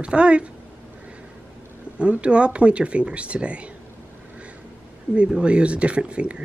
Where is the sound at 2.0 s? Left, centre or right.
Right.